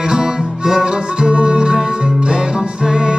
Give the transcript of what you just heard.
Que costumbres de consejo.